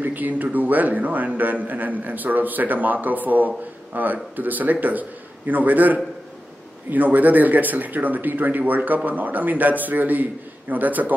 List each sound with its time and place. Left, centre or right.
0.0 s a man's voice: right